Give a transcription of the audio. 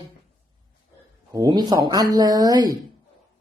โหมีสองอันเลย